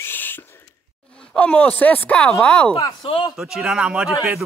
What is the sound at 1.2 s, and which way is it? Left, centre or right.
Speech, centre.